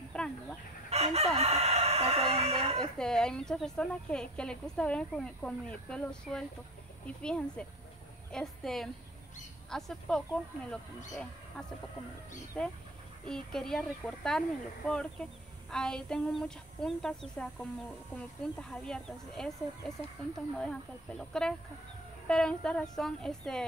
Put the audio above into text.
Temprano, ¿va? Entonces, como pueden ver, hay muchas personas que les gusta verme con mi pelo suelto. Y fíjense, hace poco me lo pinté, y quería recortármelo porque ahí tengo muchas puntas, o sea, como puntas abiertas. Esas puntas no dejan que el pelo crezca. Pero en esta razón,